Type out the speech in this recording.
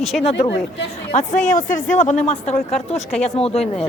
Ще й на другий. А це я оце взяла, бо нема старої картошки, я з молодої не.